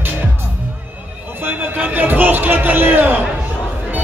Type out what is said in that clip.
Auf einmal kam der Bruchkletterlea.